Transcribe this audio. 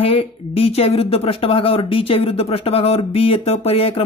आहे डीच्या विरुद्ध पृष्ठभागावर, डीच्या विरुद्ध पृष्ठभागावर बी येतं. पर्याय.